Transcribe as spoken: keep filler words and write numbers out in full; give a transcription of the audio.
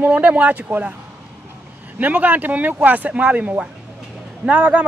Mulonde mwakikola. Ne mugamba nti mumikwase, mwabimuwa. N'abagamba.